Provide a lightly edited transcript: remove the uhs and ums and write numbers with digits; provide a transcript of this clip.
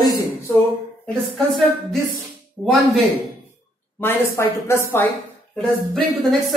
Origin. So let us consider this one wave, minus pi to plus pi. Let us bring to the next.